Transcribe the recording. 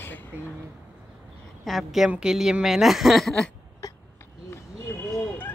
सकते हैं। आपके के लिए मैं ना। ये वो।